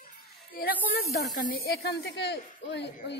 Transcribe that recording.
এরকমের দরকার নেই, এখান থেকে ওই ওই।